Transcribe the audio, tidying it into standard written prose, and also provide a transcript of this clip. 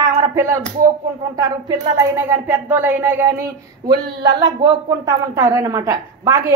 తామర పిల్లలు గోక్కుంటుంటారు, పిల్లలైనా కానీ పెద్దోళ్ళైనా కానీ ఒళ్ళల్లా గోక్కుంటా ఉంటారు అనమాట. బాగా.